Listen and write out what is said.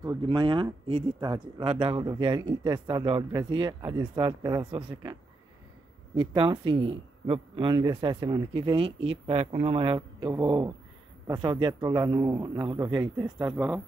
De manhã e de tarde, lá da rodoviária interestadual de Brasília, administrada pela Socercam. Então, assim, meu aniversário é semana que vem e para comemorar eu vou passar o dia todo lá na rodoviária interestadual.